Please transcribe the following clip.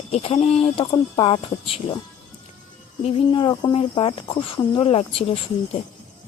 এখানে তখন পাঠ হচ্ছিল, বিভিন্ন রকমের পাঠ, খুব সুন্দর লাগছিল শুনতে।